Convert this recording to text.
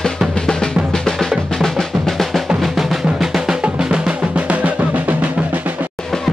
(no speech)